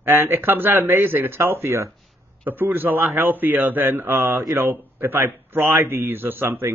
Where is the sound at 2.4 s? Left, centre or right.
Right.